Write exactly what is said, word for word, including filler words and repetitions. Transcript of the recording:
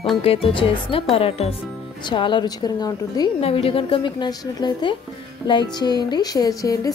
వంకాయతో చేసిన పరాటాస్ చాలా రుచికరంగా ఉంటుంది. నా వీడియో కనుక మీకు నచ్చినట్లయితే లైక్ చేయండి, షేర్ చేయండి.